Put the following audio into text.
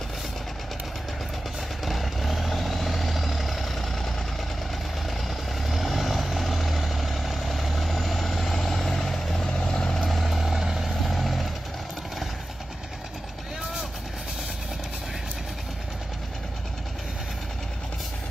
(no speech)